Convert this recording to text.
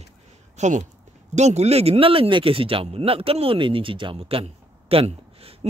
Xam nga, donc léegi nan lañ nekkee ci jàmm? Nan kan moo ne ñu ngi ci jàmm? Kan?